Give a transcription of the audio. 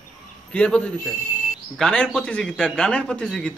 কি এর প্রতিযোগিতা? গানের প্রতিযোগিতা, গানের প্রতিযোগিতা।